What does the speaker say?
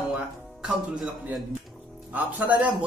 Kam chulde daklian. Apsanare.